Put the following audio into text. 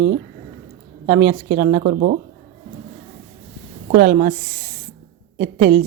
আমি আজকে রান্না করব কোরাল মাছ এর তেল।